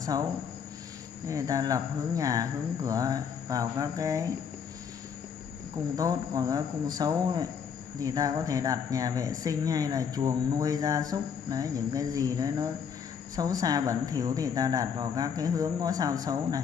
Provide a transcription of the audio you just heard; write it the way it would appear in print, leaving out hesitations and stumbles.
Xấu. Người ta lập hướng nhà, hướng cửa vào các cái cung tốt, còn các cung xấu thì ta có thể đặt nhà vệ sinh hay là chuồng nuôi gia súc đấy, những cái gì đấy nó xấu xa bẩn thỉu thì ta đặt vào các cái hướng có sao xấu này.